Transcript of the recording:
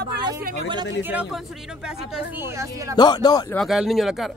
Pero si mi abuela que quiero construir un pedacito así, así la No, no, le va a caer el niño en la cara.